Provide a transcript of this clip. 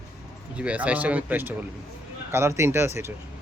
জি ভাই, সাইজটা এবং প্রাইসটা বলবেন। কালার তিনটা আছে এটার।